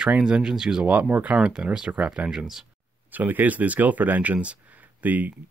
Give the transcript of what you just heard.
Trains engines use a lot more current than Aristocraft engines. So in the case of these Guildford engines, the